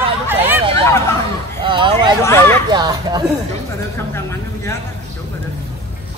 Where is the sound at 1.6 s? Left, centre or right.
Centre.